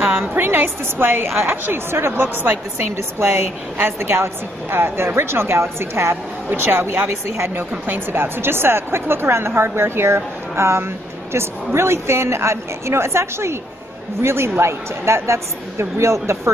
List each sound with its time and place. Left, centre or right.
0.0 s a sound: right
0.3 s a woman's voice: right
2.8 s a woman's voice: right
7.8 s a woman's voice: right